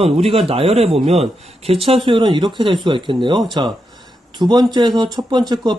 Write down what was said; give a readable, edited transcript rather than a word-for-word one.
우리가 나열해 보면 계차 수열은 이렇게 될 수가 있겠네요. 자, 두 번째에서 첫 번째 거.